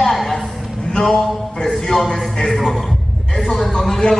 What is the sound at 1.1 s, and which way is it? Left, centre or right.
Speech, left.